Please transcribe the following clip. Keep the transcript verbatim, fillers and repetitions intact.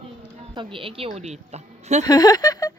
저기 애기 오리 있다.